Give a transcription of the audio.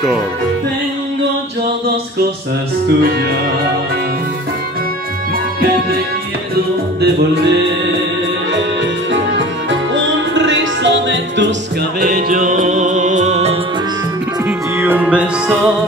Tengo yo dos cosas tuyas que te quiero devolver. Un rizo de tus cabellos y un beso.